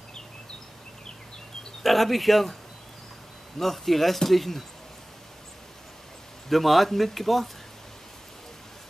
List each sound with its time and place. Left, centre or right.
1.8 s speech: centre
3.5 s speech: centre
6.5 s speech: centre